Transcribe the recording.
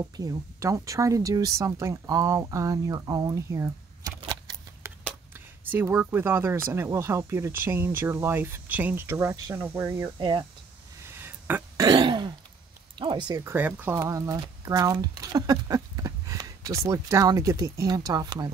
You. Don't try to do something all on your own here. See, work with others and it will help you to change your life, change direction of where you're at. Oh, I see a crab claw on the ground. Just look down to get the ant off my